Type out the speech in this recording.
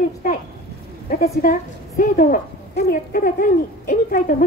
いきたい。私は制度をただ単に絵に描いたも